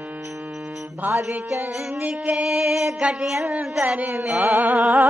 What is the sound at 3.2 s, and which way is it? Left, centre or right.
Speech, centre.